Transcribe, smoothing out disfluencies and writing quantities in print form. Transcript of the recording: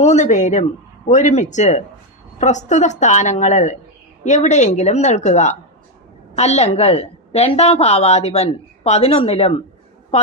3 പേരും ഒരുമിച്ച് പ്രസ്തുത സ്ഥാനങ്ങളിൽ എവിടെയെങ്കിലും നിൽക്കുക. അല്ലെങ്കിൽ രണ്ടാം ഭാവാധിപൻ 11-ലും.